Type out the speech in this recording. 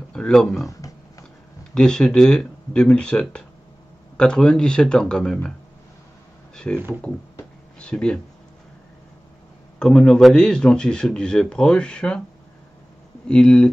L'homme, décédé 2007. 97 ans quand même. C'est beaucoup, c'est bien. Comme Novalis, dont il se disait proche, il